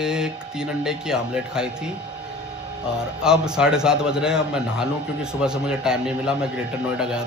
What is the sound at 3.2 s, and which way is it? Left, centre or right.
A man's voice, centre.